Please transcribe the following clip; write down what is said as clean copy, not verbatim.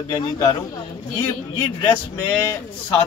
बयानी कर रहा हूँ। ये ड्रेस मैं 7।